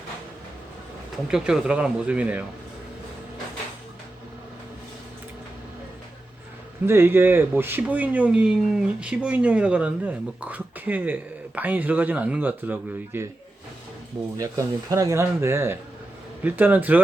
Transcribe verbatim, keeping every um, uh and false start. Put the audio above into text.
본격적으로 들어가는 모습이네요. 근데 이게 뭐 십오 인용인, 십오 인용이라고 하는데 뭐 그렇게 많이 들어가진 않는 것 같더라고요. 이게 뭐 약간 좀 편하긴 하는데 일단은 들어가.